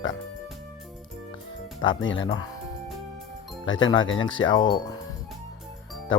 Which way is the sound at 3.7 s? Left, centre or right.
Left.